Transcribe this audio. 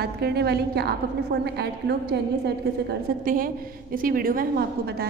बात करने वाले हैं क्या आप अपने फ़ोन में add clock change set कैसे कर सकते हैं, इसी वीडियो में हम आपको बता।